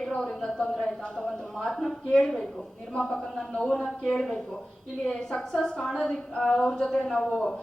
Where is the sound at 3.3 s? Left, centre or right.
Centre.